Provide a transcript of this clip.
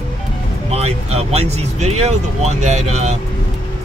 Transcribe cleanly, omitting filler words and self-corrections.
My Wednesday's video, the one that